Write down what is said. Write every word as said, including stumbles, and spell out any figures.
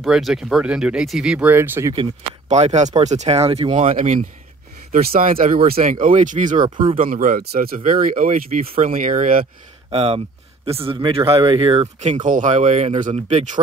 Bridge they converted into an A T V bridge, so you can bypass parts of town if you want. I mean, there's signs everywhere saying O H Vs are approved on the road. So it's a very O H V friendly area. Um, this is a major highway here, King Cole Highway, and there's a big trail.